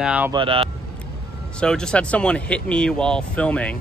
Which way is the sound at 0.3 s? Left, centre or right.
Right.